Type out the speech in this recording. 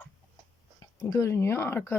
görünüyor. Arka.